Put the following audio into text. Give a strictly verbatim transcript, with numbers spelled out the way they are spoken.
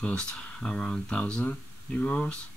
Cost around thousand euros.